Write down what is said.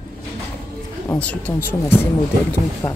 Ensuite, en dessous, on a ces modèles, donc pas.